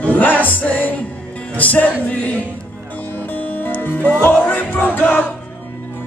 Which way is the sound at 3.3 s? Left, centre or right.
Left.